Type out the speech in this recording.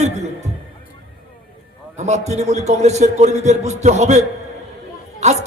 বিরুদ্ধে। আমার তৃণমূল কংগ্রেসের কর্মীদের বুঝতে হবে। আজকে।